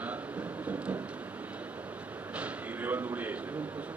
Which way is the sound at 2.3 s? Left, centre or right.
Centre.